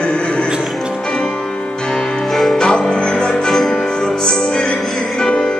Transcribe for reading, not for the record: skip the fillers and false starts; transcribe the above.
How can I keep from singing?